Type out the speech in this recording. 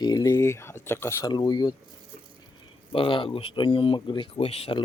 Sili at saka saluyot. Baka gusto nyo mag-request sa.